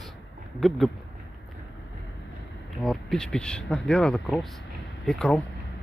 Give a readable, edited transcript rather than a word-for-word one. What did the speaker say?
Gub gub. Or peach peach. There are the crows. Hey crow.